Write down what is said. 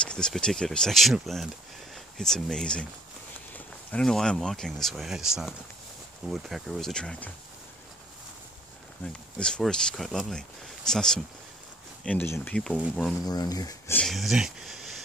This particular section of land. It's amazing. I don't know why I'm walking this way. I just thought the woodpecker was attractive. And this forest is quite lovely. I saw some indigent people roaming around here the other day.